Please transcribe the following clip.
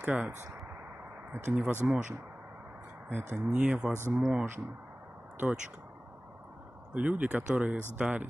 Это невозможно. Это невозможно. Точка. Люди, которые сдались.